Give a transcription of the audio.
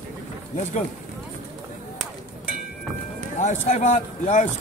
Let's go. Hij schrijf aan. Juist.